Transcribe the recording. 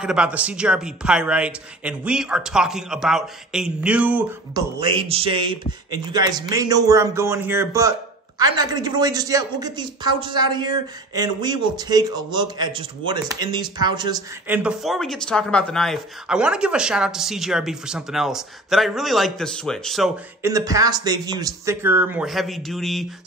About the CJRB Pyrite, and we are talking about a new blade shape, and you guys may know where I'm going here, but I'm not going to give it away just yet. We'll get these pouches out of here, and we will take a look at just what is in these pouches. And before we get to talking about the knife, I want to give a shout out to CJRB for something else that I really like this switch. So in the past, they've used thicker, more heavy duty